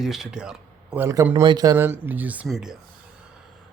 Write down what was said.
Lijeesh Chettiar. Welcome to my channel Lijee's Media.